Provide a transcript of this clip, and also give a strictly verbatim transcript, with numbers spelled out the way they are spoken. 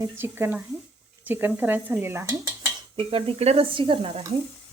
हे चिकन आहे, चिकन करायचं चाललेलं आहे. तिकड तिकडे रस्सी करणार आहे.